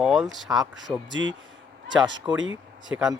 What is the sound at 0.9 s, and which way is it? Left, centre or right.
Speech, centre.